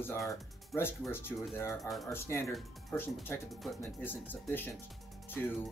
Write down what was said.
Our rescuers to that our standard personal protective equipment isn't sufficient to